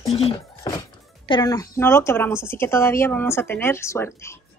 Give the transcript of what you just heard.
Miren. Pero no, no lo quebramos, así que todavía vamos a tener suerte.